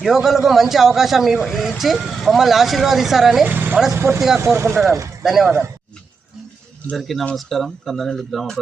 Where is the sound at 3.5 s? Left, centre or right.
Right.